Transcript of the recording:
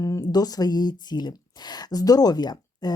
до своєї цілі. Здоров'я.